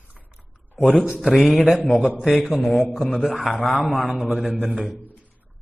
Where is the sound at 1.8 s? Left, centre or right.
Left.